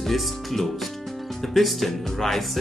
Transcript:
Is closed. The piston rises.